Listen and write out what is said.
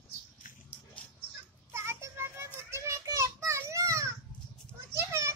తాత బాబా బుద్ధి మేక ఎప్పుడు. బుద్ధి.